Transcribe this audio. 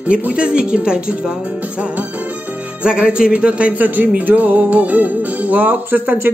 Nie pójdę z nikim tańczyć walca. Zagrajcie mi do tańca Jimmy Joe. Och, przestańcie.